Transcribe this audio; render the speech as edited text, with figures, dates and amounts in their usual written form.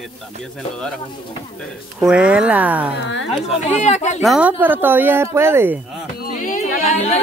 También se enlodara junto con ustedes. ¡Juela! No, pero todavía se puede. Sí.